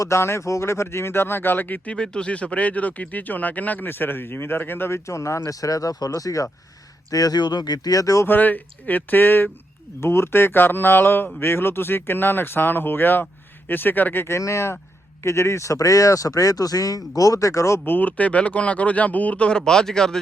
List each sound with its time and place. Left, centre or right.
0.0 s speech: left
5.0 s speech: left
5.5 s speech: left
8.3 s speech: left
17.8 s speech: left; by 20.1 s centre